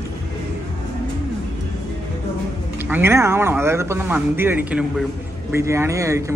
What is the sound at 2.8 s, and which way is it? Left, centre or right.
A man's voice, centre.